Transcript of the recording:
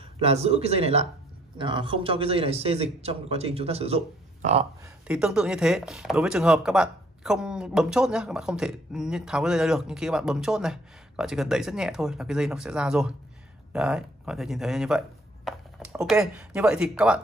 Là giữ cái dây này lại, không cho cái dây này xê dịch trong quá trình chúng ta sử dụng. Đó. Thì tương tự như thế, đối với trường hợp các bạn không bấm chốt nhé, các bạn không thể tháo cái dây ra được, nhưng khi các bạn bấm chốt này, các bạn chỉ cần đẩy rất nhẹ thôi là cái dây nó sẽ ra rồi. Đấy, các bạn thể nhìn thấy như vậy. Ok, như vậy thì các bạn.